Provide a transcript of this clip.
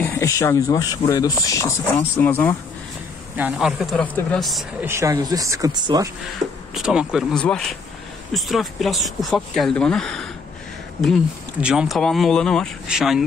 Eşya gözü var. Buraya da su şişesi falan sığmaz ama yani arka tarafta biraz eşya gözü sıkıntısı var. Tutamaklarımız var. Üst taraf biraz ufak geldi bana. Bunun cam tavanlı olanı var. Shine'da.